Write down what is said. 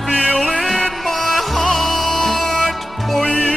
Feel in my heart for you.